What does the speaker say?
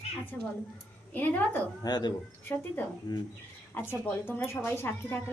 আচ্ছা বলো, এনে দেবো তো? হ্যাঁ দেবো। সত্যি তো? হুম। আচ্ছা বলো, তোমরা সবাই সাক্ষী থাকলে।